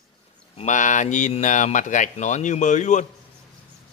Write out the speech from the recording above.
Mà nhìn mặt gạch nó như mới luôn.